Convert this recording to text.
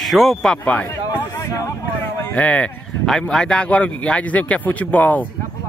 Show, papai. É, aí dá agora, aí dizer que é futebol.